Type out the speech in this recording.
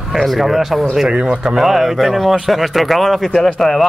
El cámara es aburrido. Seguimos cambiando de Hoy tenemos nuestro cámara oficial está debajo.